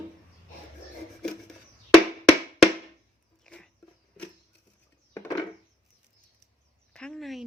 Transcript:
ข้างใน